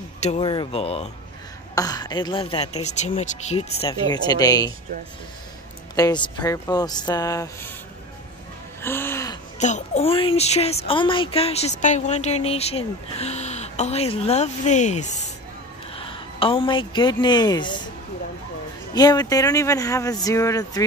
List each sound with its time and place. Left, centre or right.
0.2 s speech: left
5.9 s speech: centre
8.8 s gasp: centre
9.6 s a woman's voice: left
18.9 s speech: centre